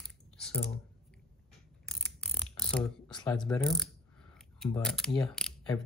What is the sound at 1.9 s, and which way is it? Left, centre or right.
Mechanisms, centre.